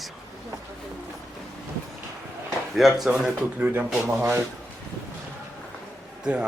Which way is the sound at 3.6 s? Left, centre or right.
Right.